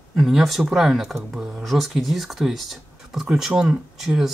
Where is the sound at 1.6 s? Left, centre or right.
Centre.